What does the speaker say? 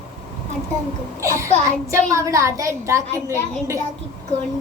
അച്ഛമ്മ അവിടെ അട ഉണ്ടാക്കുന്നുണ്ട്. ഉണ്ടാക്കിക്കൊണ്ട്.